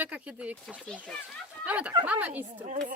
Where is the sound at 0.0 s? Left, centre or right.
Right.